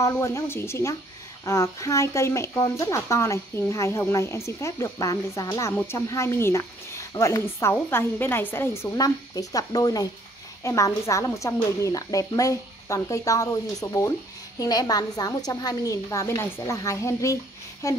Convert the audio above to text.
Luôn nhé cô chú anh chị nhé. Hai cây mẹ con rất là to này, hình hài hồng này em xin phép được bán với giá là 120.000 ạ. Gọi là hình 6 và hình bên này sẽ là hình số 5. Cái cặp đôi này em bán với giá là 110.000 ạ, đẹp mê, toàn cây to thôi. Hình số 4, hình này em bán với giá 120.000 và bên này sẽ là hài Henry. Henry.